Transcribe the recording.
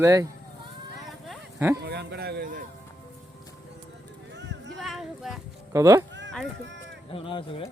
দেয়? হ্যাঁ, কত? 250।